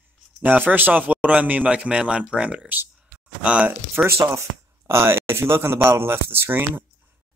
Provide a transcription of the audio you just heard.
Now, first off, what do I mean by command line parameters? First off, if you look on the bottom left of the screen,